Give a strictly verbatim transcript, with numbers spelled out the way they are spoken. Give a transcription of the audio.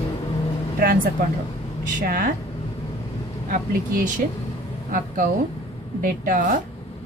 Transfer பண்ணுறோம். Share application account debtor.